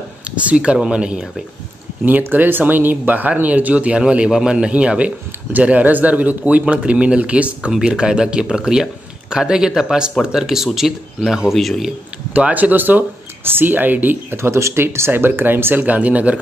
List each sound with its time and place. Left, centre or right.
0.4 s speech: right
2.0 s speech: right
4.3 s speech: centre
7.7 s speech: centre
11.5 s a man's voice: centre
12.4 s speech: right
14.3 s speech: right
15.8 s speech: right